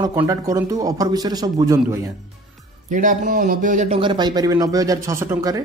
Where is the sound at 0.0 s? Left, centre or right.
Centre.